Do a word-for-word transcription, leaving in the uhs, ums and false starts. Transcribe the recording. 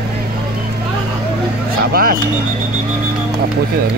शाबास। पोचीहरू।